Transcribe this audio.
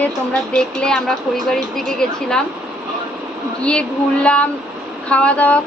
তোমরা দেখলে আমরা খড়িবাড়ির দিকে গেছিলাম, গিয়ে ঘুরলাম, খাওয়া দাওয়া।